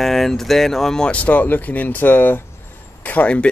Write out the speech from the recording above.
And then I might start looking into cutting bits.